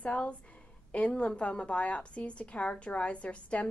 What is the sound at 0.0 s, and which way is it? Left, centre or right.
A woman's voice, left.